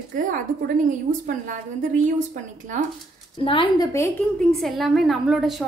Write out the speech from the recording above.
இருக்குது, அது கூட நீங்கள் யூஸ் பண்ணலாம். அது வந்து ரீயூஸ் பண்ணிக்கலாம். நான் இந்த பேக்கிங் திங்ஸ் எல்லாமே நம்மளோட